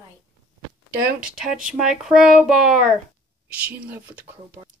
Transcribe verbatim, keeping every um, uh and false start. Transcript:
Don't touch my crowbar! Is she in love with the crowbar?